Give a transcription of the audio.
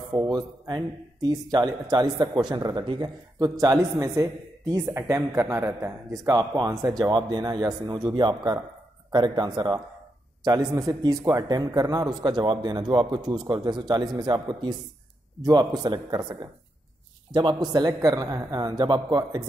4 and 30 40 तक question रहता है, ठीक है। तो 40 में से 30 अटेम्प्ट करना रहता है, जिसका आपको आंसर जवाब देना या नो, जो भी आपका करेक्ट आंसर रहा। 40 में से 30 को अटेम्प्ट करना और उसका जवाब देना, जो आपको चूज़ करो। जैसे 40 में से आपको 30 जो आपको सेलेक्ट कर सके। जब आपको सेलेक्ट करना, जब आपको